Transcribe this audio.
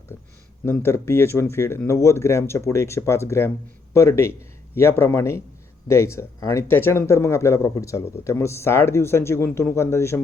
नंतर PH1 feed 90 ग्रॅमच्या पुढे 105 gram per day याप्रमाणे द्यायचं आणि त्याच्यानंतर मग आपल्याला प्रॉफिट चालू होतो. त्यामुळे 60 दिवसांची गुंतवणूक अंदाजे 100.